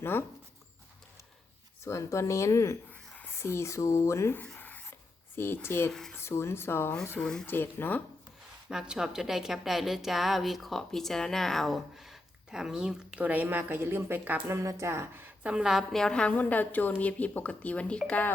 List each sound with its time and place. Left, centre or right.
0.0 s speech: left
1.8 s speech: left
4.4 s writing: left
5.6 s speech: left
7.2 s a woman's voice: centre
7.4 s speech: left
8.7 s a woman's voice: centre
13.1 s speech: right
14.4 s a woman's voice: right
15.4 s a woman's voice: centre
15.7 s a woman's voice: centre
16.3 s speech: left